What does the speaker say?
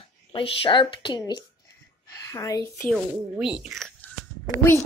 My sharp tooth. I feel weak. Weak.